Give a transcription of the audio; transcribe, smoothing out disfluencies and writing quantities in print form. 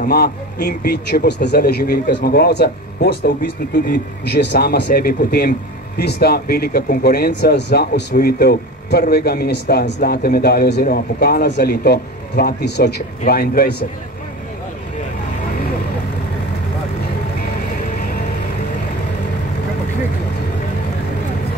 Sama in bi, če bosta zdajle že velika zmagovalca, bosta v bistvu tudi že sama sebi potem tista velika konkurenca za osvojitev prvega mesta zlate medalje oziroma pokala za leto 2022.